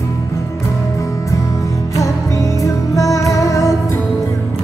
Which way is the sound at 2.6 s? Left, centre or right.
Left.